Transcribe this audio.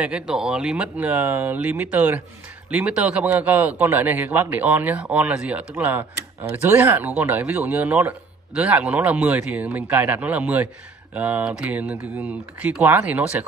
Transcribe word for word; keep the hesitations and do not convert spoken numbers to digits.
Cái tổ limit uh, limiter này, limiter các bác, con đẩy này thì các bác để on nhá. On là gì ạ? Tức là uh, giới hạn của con đẩy, ví dụ như nó giới hạn của nó là mười thì mình cài đặt nó là mười, uh, thì khi quá thì nó sẽ.